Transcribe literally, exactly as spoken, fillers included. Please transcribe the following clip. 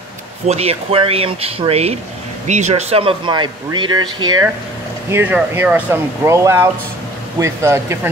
For the aquarium trade, these are some of my breeders here. Here's our, here are some grow outs with uh, different